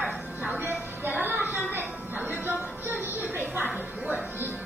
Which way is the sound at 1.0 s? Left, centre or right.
Right.